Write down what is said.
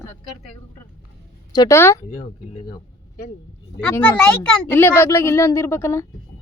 ಚೋಟ. ಇಲ್ಲೇ ಬಾಗ್ಲಾಗ ಇಲ್ಲೇ ಒಂದ್ ಇರ್ಬೇಕಲ್ಲ.